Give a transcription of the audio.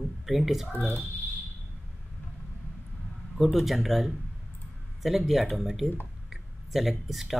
Print Spooler, go to General, select the automatic, select Start.